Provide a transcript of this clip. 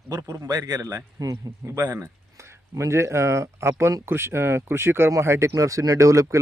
भरपूर बाहेर गेलेला आहे. भयानक. म्हणजे आपण कृषी कर्म हायटेक नर्सरीने डेव्हलप केलं.